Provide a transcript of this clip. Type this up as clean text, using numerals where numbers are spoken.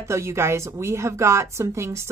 Though, you guys, we have got some things to